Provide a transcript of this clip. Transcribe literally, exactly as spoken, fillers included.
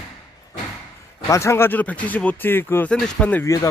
마찬가지로 백칠십오 티 그 샌드위치 판넬 위에다.